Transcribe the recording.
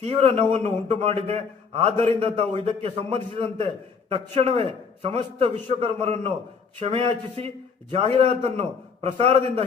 ತೀವ್ರ ನೋವನ್ನು ಉಂಟು ಮಾಡಿದೆ. ಆದ್ದರಿಂದ ತಾವು ಇದಕ್ಕೆ ಸಂಬಂಧಿಸಿದಂತೆ ತಕ್ಷಣವೇ ಸಮಸ್ತ ವಿಶ್ವಕರ್ಮರನ್ನು ಕ್ಷಮೆಯಾಚಿಸಿ ಜಾಹೀರಾತನ್ನು ಪ್ರಸಾರದಿಂದ.